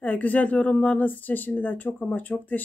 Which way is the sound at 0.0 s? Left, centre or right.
Left.